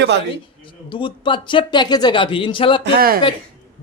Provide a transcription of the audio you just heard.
পাবি। দুধ পাচ্ছে প্যাকেজে গাভী ইনশাল্লাহ। হ্যাঁ।